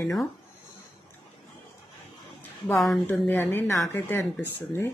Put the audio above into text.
నేను బాగుంటుంది అని నాకైతే అనిపిస్తుంది.